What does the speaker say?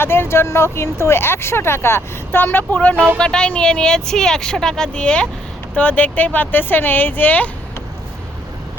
তাদের জন্য কিন্তু 100 টাকা। তো আমরা পুরো নৌকাটাই নিয়ে নিয়েছি 100 টাকা দিয়ে। তো দেখতেই পাচ্তেছেন এই যে।